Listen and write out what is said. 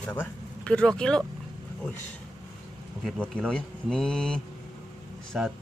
Berapa? Hampir 2 kilo. Wih, hampir 2 kilo ya. Ini.